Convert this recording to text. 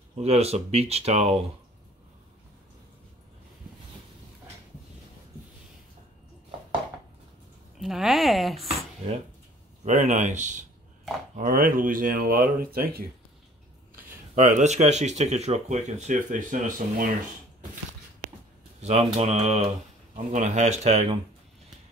We got us a beach towel. Nice. Yeah, very nice. All right, Louisiana Lottery, thank you. All right, let's scratch these tickets real quick and see if they sent us some winners. Cause I'm gonna hashtag them.